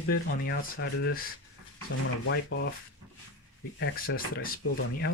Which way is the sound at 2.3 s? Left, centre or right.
Left.